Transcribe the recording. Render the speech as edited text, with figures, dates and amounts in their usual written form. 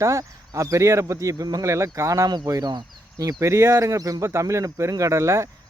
பெரியாரை பற்றிய பிம்பங்கள் எல்லாம் காணாமல் போயிடும். நீங்கள் பெரியாருங்கிற பிம்பம் தமிழ் பெருங்கடலை.